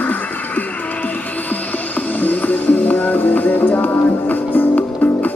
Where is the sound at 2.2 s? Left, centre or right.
Left.